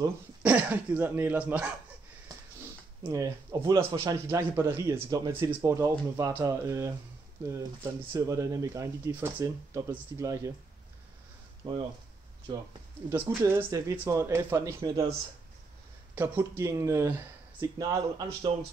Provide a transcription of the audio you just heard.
So. Hab ich gesagt, nee, lass mal. Nee. Obwohl das wahrscheinlich die gleiche Batterie ist. Ich glaube, Mercedes baut da auch eine Varta, dann die Silver Dynamic ein, die G14. Ich glaube, das ist die gleiche. Naja, tja. Und das Gute ist, der W211 hat nicht mehr das kaputtgehende Signal- und Ansteuerungs.